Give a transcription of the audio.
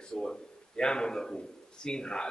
Szól. Jelmondatunk: színház.